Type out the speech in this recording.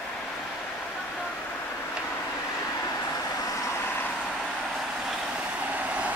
(no speech)